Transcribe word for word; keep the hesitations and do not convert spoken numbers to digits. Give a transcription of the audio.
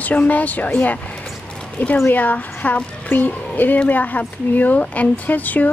Measure, yeah. It will help it will help you and teach you.